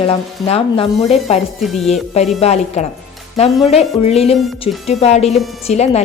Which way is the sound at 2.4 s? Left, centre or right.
Left.